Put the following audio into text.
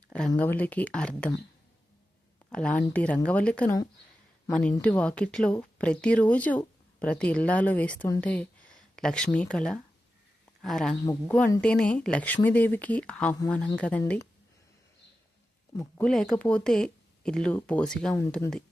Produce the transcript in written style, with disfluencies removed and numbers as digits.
రంగవల్లికి అర్థం. అలాంటి రంగవల్లికను మన ఇంటి వాకిట్లో ప్రతిరోజు ప్రతి ఇల్లాలో వేస్తుంటే లక్ష్మీ కళ. ఆ ముగ్గు అంటేనే లక్ష్మీదేవికి ఆహ్వానం కదండి. ముగ్గు లేకపోతే ఇల్లు బోసిగా ఉంటుంది.